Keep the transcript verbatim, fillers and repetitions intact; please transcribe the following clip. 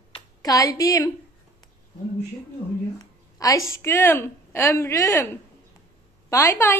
Kalbim. Hani bu şey etmiyor Hülya. Aşkım, ömrüm. Bay bay.